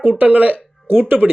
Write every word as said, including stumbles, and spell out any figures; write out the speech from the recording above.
കൂട്ടങ്ങളെ കൂട്ടുപിടിച്ച്.